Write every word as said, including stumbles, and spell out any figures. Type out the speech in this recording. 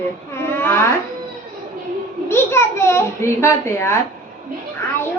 আর? দীঘাতে। দীঘাতে। আর?